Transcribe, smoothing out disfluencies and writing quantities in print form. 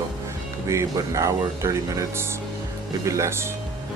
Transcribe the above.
Could be about an hour, 30 minutes, maybe less.